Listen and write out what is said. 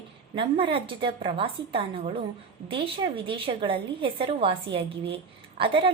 ನಮ್ಮ ರಾಜ್ಯದ ಪ್ರವಾಸಿ ತಾಣಗಳು ದೇಶ ವಿದೇಶಗಳಲ್ಲಿ ಹೆಸರುವಾಸಿಯಾಗಿವೆ. ಅದರಲ್ಲಿ.